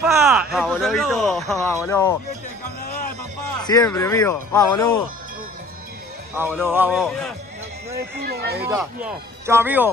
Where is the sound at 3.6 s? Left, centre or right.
Centre.